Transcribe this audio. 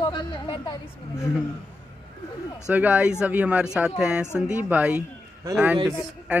So guys अभी हमारे साथ हैं संदीप भाई एंड।